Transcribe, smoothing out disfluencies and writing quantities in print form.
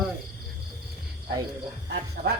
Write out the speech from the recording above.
Ay, at apa?